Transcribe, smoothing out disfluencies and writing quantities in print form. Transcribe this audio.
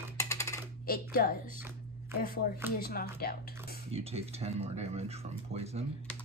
It does. Therefore, he is knocked out. You take 10 more damage from poison.